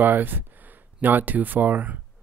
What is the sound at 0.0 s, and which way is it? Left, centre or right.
Speech, right.